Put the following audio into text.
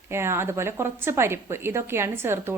അതുപോലെ കുറച്ച് പരിപ്പ്, ഇതൊക്കെയാണ് ചേർത്ത്.